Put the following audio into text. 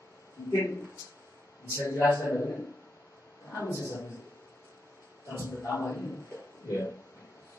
Mungkin bisa dijelaskan dong, kenapa bisa sampai terus bertambah ini? Ya.